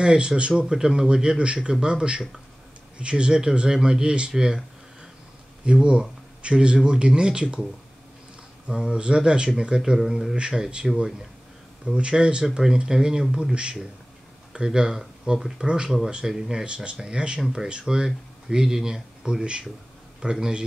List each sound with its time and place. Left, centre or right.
0.0 s speech: centre
5.7 s speech: centre
8.6 s speech: centre
12.4 s speech: centre